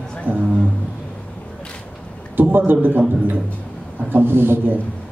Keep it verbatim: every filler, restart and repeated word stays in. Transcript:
ತುಂಬ ದೊಡ್ಡ ಕಂಪ್ನಿ ಇದೆ. ಆ ಕಂಪ್ನಿ ಬಗ್ಗೆ.